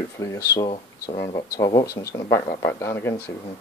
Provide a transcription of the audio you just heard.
Hopefully you saw it's around about 12 volts. I'm just going to back that back down again, see if we can